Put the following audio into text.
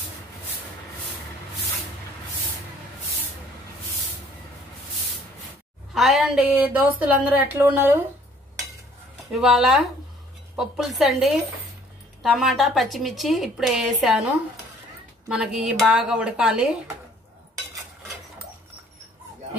Hi అండి దోస్తులందరూ ఎట్లా ఉన్నారు? ఇవాళ పప్పులుసు అండి, టమాటా పచ్చిమిర్చి ఇప్పుడే వేసాను. మనకి బాగా ఉడకాలి.